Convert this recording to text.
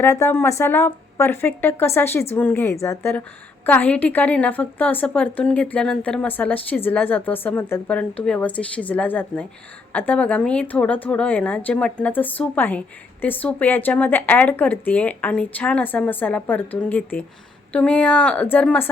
तर आता मसाला परफेक्ट कसा शिजवून घ्यायचा, तर काही ठिकाणी ना फक्त असं परतून घेतल्यानंतर मसाला शिजला जातो असं म्हणतात, परंतु व्यवस्थित शिजला जात नाही. आता बघा, मी थोडं थोडं आहे ना जे मटणाचं सूप आहे ते सूप याच्यामध्ये ॲड करते आणि छान असा मसाला परतून घेते. तुम्ही जर मसाला